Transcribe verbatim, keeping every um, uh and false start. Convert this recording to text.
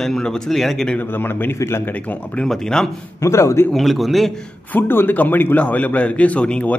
Join பண்ணுற பட்சத்தில் எனக்கு என்ன விதமான பெனிஃபிட்லாம் கிடைக்கும் அப்படின்னு பார்த்தீங்கன்னா, முதலாவது உங்களுக்கு வந்து ஃபுட்டு வந்து கம்பெனிக்குள்ளே அவைலபிளாக இருக்குது. ஸோ நீங்கள்.